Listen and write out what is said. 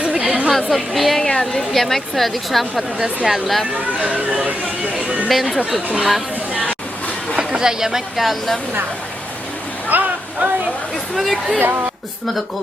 House of B'ye geldik. Yemek söyledik. Şu an patates geldi. Benim çok uykum var. Arkadaşlar, yemek geldi. Ay, üstüme döktü. Üstüme de.